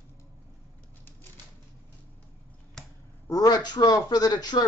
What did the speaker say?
Retro for the Detroit